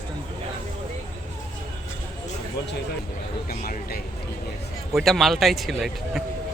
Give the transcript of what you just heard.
ওইটা মালটাই ঠিক আছে। ওইটা মালটাই ছিল এটা।